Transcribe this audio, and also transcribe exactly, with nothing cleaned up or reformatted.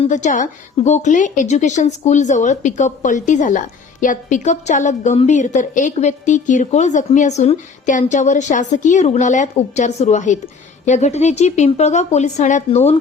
च्या Gokhale education स्कूलजवळ pickup पलटी झाला. यात पिकअप चालक गंभीर तर एक व्यक्ती किरकोळ जखमी असून त्यांच्यावर शासकीय रुग्णालयात उपचार सुरू आहेत. या घटनेची पिंपळगाव पोलीस ठाण्यात नोंद.